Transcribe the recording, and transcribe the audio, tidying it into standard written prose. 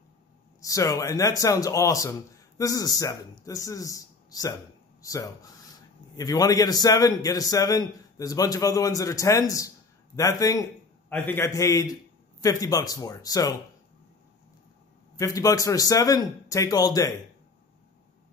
So, and that sounds awesome. This is a 7. This is 7. So if you want to get a 7, get a 7. There's a bunch of other ones that are 10s. That thing, I think I paid 50 bucks for. So 50 bucks for a 7, take all day.